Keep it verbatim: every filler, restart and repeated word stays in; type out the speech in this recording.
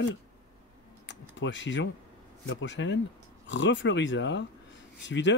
Pour Chijon, la prochaine, Refleurisard, suivi de.